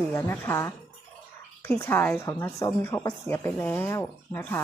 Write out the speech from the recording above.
สียนะคะ พี่ชายของน้าส้มนี่เขาก็เสียไปแล้วนะคะ